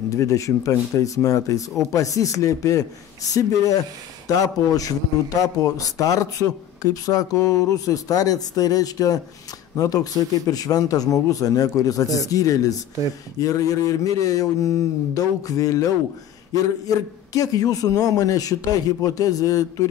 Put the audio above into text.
25 metais, o pasislėpė Sibire, tapo starcu, kaip sako rusai, starec tai reiškia, na, toksai kaip ir šventas žmogus, ane, kuris atsiskyrėlis. Taip. Ir mirė jau daug vėliau. Ir kiek jūsų nuomonė šita hipotezė turi